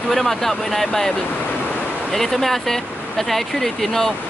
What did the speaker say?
What dem a talk about inna di Bible. Yuh get weh mi a seh? That's a Trinity now.